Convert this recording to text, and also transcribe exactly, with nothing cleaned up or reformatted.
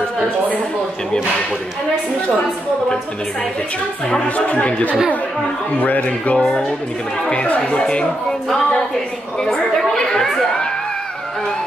And me and mommy holding it. And they're super flexible, the ones with the Okay, and then you're gonna get your ears. You're gonna get some red and gold, and you're gonna be fancy looking. Oh, okay. They're really good. Yeah.